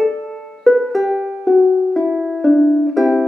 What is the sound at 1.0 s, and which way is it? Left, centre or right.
Music, right.